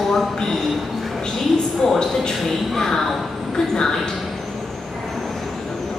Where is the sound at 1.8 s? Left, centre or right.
Centre.